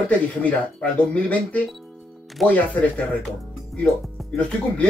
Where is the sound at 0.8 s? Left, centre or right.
Left.